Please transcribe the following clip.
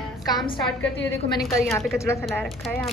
काम स्टार्ट करती है। देखो मैंने कल यहाँ पे कचरा फैलाया रखा है। यहाँ।